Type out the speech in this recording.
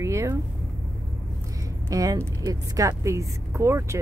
You. And it's got these gorgeous